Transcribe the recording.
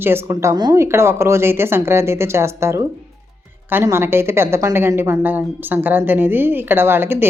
చేసుకుంటాము. ఇక్కడ ఒక రోజు అయితే సంక్రాంతి అయితే చేస్తారు. కానీ మనకైతే పెద్ద పండుగ అండి పండగ సంక్రాంతి అనేది. ఇక్కడ వాళ్ళకి.